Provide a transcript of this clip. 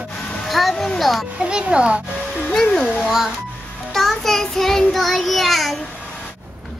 喺邊度？喺邊度？喺邊度啊？多謝請多人。